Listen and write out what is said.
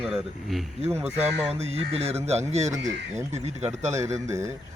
இவங்க பேசாமல் வந்து ஈபில இருந்து அங்கே இருந்து எம்பி வீட்டுக்கு அடுத்தால இருந்து.